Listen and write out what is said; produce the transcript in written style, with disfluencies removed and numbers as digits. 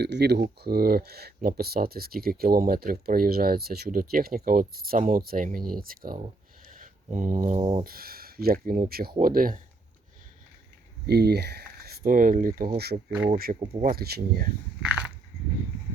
Відгук написати, скільки кілометрів проїжджає ця чудо-техніка. От саме оцей мені цікаво. От, як він взагалі ходить. І стоїть ли того, щоб його взагалі купувати, чи ні.